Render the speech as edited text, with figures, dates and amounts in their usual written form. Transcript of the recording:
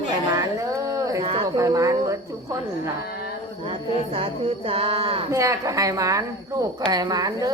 ให้หมานเด้อให้โชคให้หมานเบิดทุกคนล่ะ สาธุสาธุจ้า แม่ก็ให้หมานลูกก็ให้หมานเด้อ